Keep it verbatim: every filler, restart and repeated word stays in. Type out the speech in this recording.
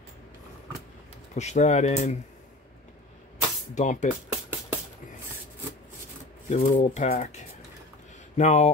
Push that in, dump it, give it a little pack. Now,